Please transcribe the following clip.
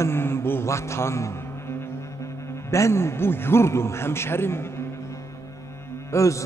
Ben bu vatan, ben bu yurdum hemşerim. Öz.